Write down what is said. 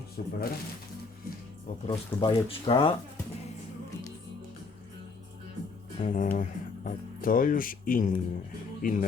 Super. Po prostu bajeczka. A to już inne.